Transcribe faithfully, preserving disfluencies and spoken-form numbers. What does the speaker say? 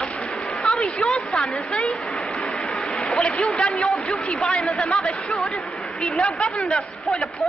Oh, he's your son, is he? Well, if you'd done your duty by him as a mother should, he'd no better than to spoil a poor.